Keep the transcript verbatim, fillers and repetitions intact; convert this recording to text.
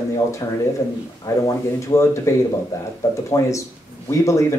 The alternative, and I don't want to get into a debate about that, but the point is, we believe in.